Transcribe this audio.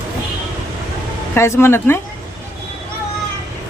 काहीच म्हणत नाही.